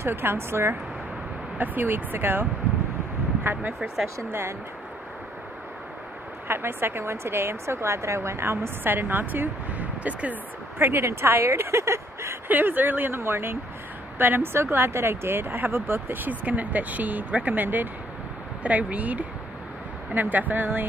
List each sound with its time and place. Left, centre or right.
0.0 s a woman's voice: right
1.6 s speech: right
4.3 s speech: right
6.4 s a woman's voice: right
10.8 s speech: right
11.4 s speech: right
12.4 s speech: right
13.1 s a woman's voice: right